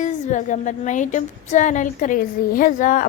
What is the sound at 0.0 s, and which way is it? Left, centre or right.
A woman's voice, left.